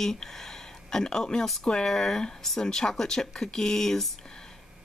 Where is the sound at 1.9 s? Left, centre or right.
Centre.